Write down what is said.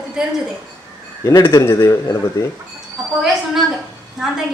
தெரிஞ்சதே. என்னடி தெரிஞ்சது என்னை பற்றி? அப்போவே சொன்னாங்க, நான் தான்.